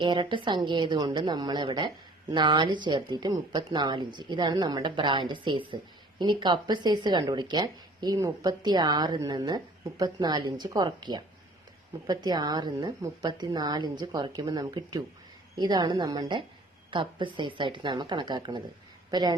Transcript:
ഇരട്ട സംഖ്യ ആയതുകൊണ്ട് നമ്മളിവിടെ 4 ചേർത്തിട്ട് 34 ഇഞ്ച്. ഇതാണ് നമ്മുടെ ബ്രാന്റെ സൈസ്. ഇനി കപ്പ് സൈസ് കണ്ടുപിടിക്കാൻ ഈ 36-ൽ നിന്ന് 34 ഇഞ്ച് കുറയ്ക്കുക. 36-ൽ നിന്ന് 34 ഇഞ്ച് കുറയ്ക്കുമ്പോൾ നമുക്ക് 2. ഇതാണ് നമ്മുടെ കപ്പ് സൈസായിട്ട് നമ്മൾ കണക്കാക്കുന്നത്. ഇപ്പൊ.